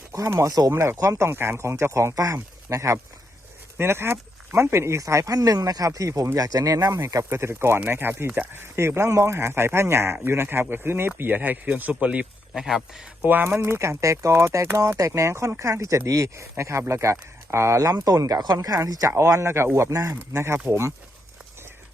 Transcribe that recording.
ความเหมาะสมและความต้องการของเจ้าของฟาร์มนะครับ นี่นะครับมันเป็นอีกสายพันธุ์หนึ่งนะครับ ที่ผมอยากจะแนะนำให้กับเกษตรกรนะครับ ที่กำลังมองหาสายพันธุ์หญ้าอยู่นะครับ ก็คือเนเปียไทยเคือนซูเปอร์ลิฟนะครับ เพราะว่ามันมีการแตกกอแตกนอแตกแหนงค่อนข้างที่จะดีนะครับ แล้วก็ ลำต้นก็ค่อนข้างที่จะอ่อนแล้วก็อวบน้ำนะครับ ผม